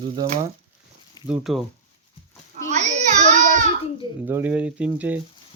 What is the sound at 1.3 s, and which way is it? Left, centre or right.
Speech, centre.